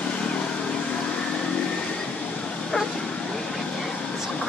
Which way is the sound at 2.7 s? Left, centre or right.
Left.